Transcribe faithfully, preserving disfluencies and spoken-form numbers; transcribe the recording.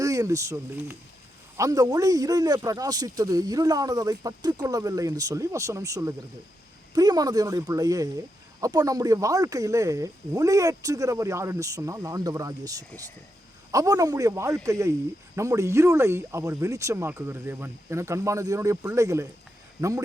என்று சொல்லி, அந்த ஒளி இருளிலே பிரகாசித்தது, இருளானது அதை பற்றி கொள்ளவில்லை என்று சொல்லி வசனம் சொல்லுகிறது. பிரியமானது என்னுடைய பிள்ளையே, அப்போ நம்முடைய வாழ்க்கையிலே ஒளியேற்றுகிறவர் யார் என்று சொன்னால் ஆண்டவராகிய இயேசு கிறிஸ்து. அப்போ நம்முடைய வாழ்க்கையை, நம்முடைய இருளை அவர் வெளிச்சமாக்குகிற தேவன். எனக்கு அன்பானது என்னுடைய பிள்ளைகளே, நம்முடைய.